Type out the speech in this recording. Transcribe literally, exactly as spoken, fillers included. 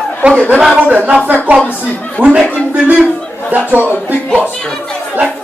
Ok, men pa gen pwoblèm, n ap fè kòm si. We make him believe that you're a big boss, man. Like.